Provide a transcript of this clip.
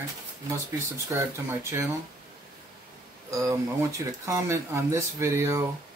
You must be subscribed to my channel. I want you to comment on this video.